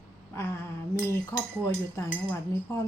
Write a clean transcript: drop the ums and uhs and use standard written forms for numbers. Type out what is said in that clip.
มีครอบครัวอยู่ต่างจังหวัดมีพ่อ